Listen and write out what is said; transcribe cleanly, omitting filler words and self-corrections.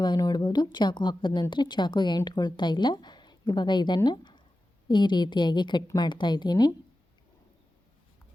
ಇವಾಗ ನೋಡ್ಬೋದು, ಚಾಕು ಹಾಕಿದ ನಂತರ ಚಾಕುಗೆ ಅಂಟ್ಕೊಳ್ತಾ ಇಲ್ಲ. ಇವಾಗ ಇದನ್ನು ಈ ರೀತಿಯಾಗಿ ಕಟ್ ಮಾಡ್ತಾ ಇದ್ದೀನಿ.